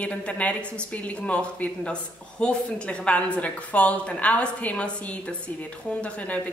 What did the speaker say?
Eine Ernährungsausbildung macht, wird das hoffentlich, wenn es ihr gefällt, dann auch ein Thema sein, dass sie wird Kunden können.